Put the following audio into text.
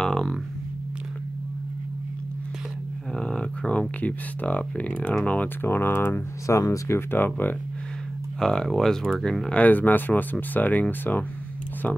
Chrome keeps stopping. I don't know what's going on. Something's goofed up, but it was working. I was messing with some settings, so something.